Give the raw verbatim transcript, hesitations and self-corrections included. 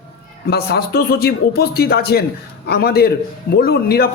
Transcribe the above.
বা স্বাস্থ্য সচিব উপস্থিত আছেন, আমাদের বলুন নিরাপত্তা।